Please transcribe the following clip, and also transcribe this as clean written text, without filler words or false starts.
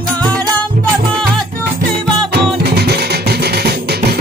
ଗରମ ତୋର ମା ହସୁଥିବା ବନି।